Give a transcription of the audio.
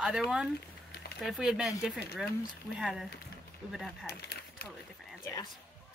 Other one, but if we had been in different rooms, we would have had totally different answers.